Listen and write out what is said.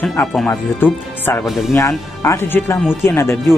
આપવામાં આવ્યું હતું. સારવાર દરમિયાન 8 જેટલા મોતિયાના દર્દીઓ.